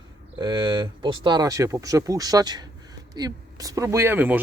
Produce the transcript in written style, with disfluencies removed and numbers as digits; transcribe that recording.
Postara się poprzepuszczać i spróbujemy. Może.